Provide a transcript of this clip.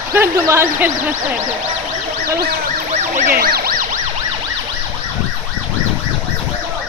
Dumaan ka na. Sige.